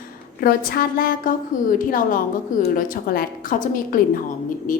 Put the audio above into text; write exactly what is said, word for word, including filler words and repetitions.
รสชาติแรกก็คือที่เราลองก็คือรสช็อกโกแลตเขาจะมีกลิ่นหอมนิดๆ